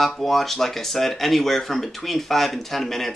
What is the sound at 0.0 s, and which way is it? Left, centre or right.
Speech, centre.